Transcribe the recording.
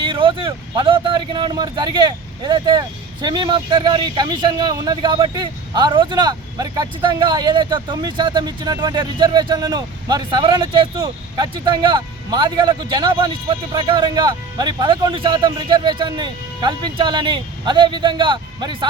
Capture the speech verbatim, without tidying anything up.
ఈ రోజు పదో తారీఖు నాడు మరి జరిగే ఏదైతే షమీమ్ అఖ్తర్ గారి కమిషన్గా ఉన్నది కాబట్టి ఆ రోజున మరి ఖచ్చితంగా ఏదైతే తొమ్మిది శాతం ఇచ్చినటువంటి రిజర్వేషన్లను మరి సవరణ చేస్తూ ఖచ్చితంగా మాదిగలకు జనాభా నిష్పత్తి ప్రకారంగా మరి పదకొండు శాతం రిజర్వేషన్ని కల్పించాలని, అదేవిధంగా మరి.